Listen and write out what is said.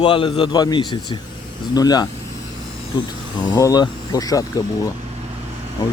За 2 місяці з нуля. Тут гола площадка була.